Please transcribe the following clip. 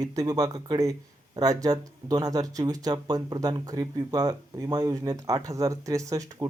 वित्त विभागाकडे राज्यात 2024च्या पंतप्रधान खरीप विमा योजनेत 8,063 कोटी.